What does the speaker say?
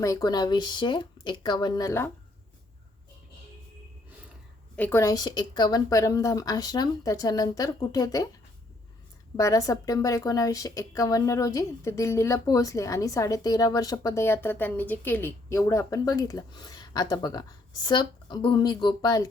मग 1951ला, 1951 परमधाम आश्रम. त्याच्यानंतर कुठे ते 12 सप्टेंबर 1951 रोजी ते दिल्लीला पोहोचले आणि 13.5 वर्ष पदयात्रा त्यांनी जी केली, एवढं आपण बघितलं. आता बघा, सब भूमी गोपाल.